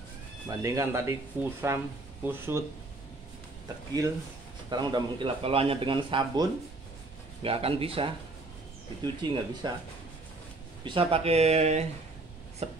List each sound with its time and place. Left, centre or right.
0.5 s speech: centre
3.6 s speech: centre
7.4 s speech: right
10.8 s speech: right